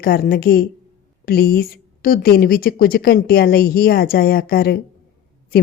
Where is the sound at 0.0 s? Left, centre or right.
Left.